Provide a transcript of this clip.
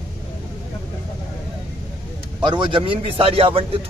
और वो जमीन भी सारी आवंटित।